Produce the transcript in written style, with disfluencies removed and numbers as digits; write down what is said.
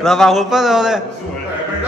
Lavar roupa não, né?